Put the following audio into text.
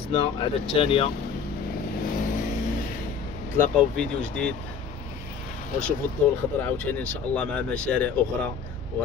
على الثانية، تلاقاو في فيديو جديد ونشوفوا الضوء الخضر عاوتاني ان شاء الله مع مشاريع أخرى.